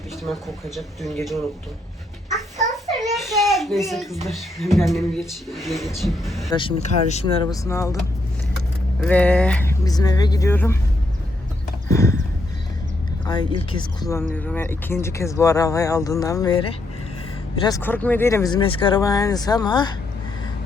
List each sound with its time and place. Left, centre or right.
0.8 s speech: centre
2.3 s a sound: centre
3.2 s speech: centre
6.5 s speech: centre
7.5 s speech: centre
9.0 s speech: centre
11.9 s horse: centre
13.7 s speech: centre